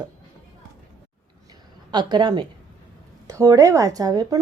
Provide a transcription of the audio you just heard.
11 मे. थोडे वाचावे पण.